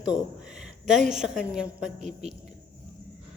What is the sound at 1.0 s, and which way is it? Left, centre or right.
Speech, centre.